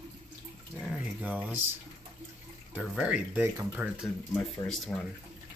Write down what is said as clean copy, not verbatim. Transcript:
There he goes. They're very big compared to my first one.